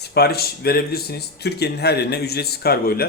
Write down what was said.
Sipariş verebilirsiniz. Türkiye'nin her yerine ücretsiz kargoyla.